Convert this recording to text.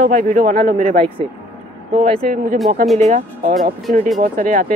भाई वीडियो बना लो मेरे बाइक से। तो ऐसे मुझे मौका मिलेगा और अपॉर्चुनिटी बहुत सारे आते।